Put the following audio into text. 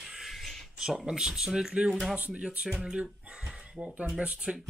Så man sådan et liv, jeg har sådan et irriterende liv, hvor der er en masse ting.